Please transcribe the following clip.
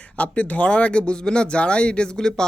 আপনি ধরার আগে বুঝবেন না। যারা এই ড্রেসগুলি